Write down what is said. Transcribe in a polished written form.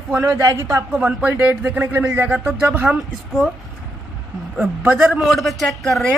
Phone में जाएगी तो आपको 1.8 देखने के लिए मिल जाएगा। तो जब हम इसको बजर मोड पे चेक कर रहे हैं।